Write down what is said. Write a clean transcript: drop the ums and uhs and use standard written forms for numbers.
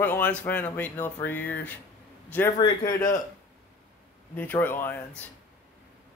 Lions fan, I've eaten it for years. Jeffrey Okudah, Detroit Lions.